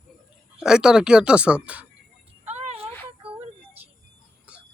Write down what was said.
এই তোরা কি করতেছ? আমরা নৌকা খবর দিচ্ছি।